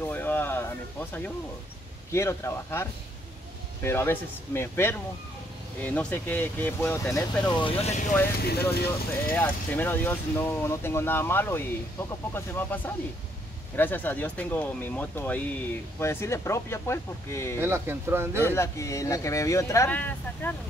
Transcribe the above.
Yo a mi esposa, yo quiero trabajar, pero a veces me enfermo, no sé qué puedo tener, pero yo le digo a él, primero Dios, no tengo nada malo y poco a poco se va a pasar y gracias a Dios tengo mi moto ahí, puedo decirle propia pues, porque es la que entró en es la que me vio entrar.